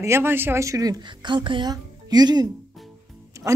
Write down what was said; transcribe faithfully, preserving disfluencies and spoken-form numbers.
Yavaş yavaş yürüyün. Kalk ayağa. Yürüyün.